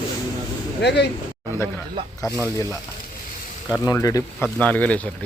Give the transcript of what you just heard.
దగ్గర కర్నూలు జిల్లా, కర్నూలు డిడి 14,000 వేశారు.